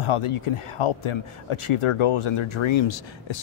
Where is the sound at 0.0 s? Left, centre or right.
Left.